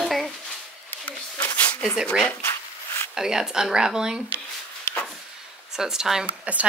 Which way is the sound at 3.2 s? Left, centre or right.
Centre.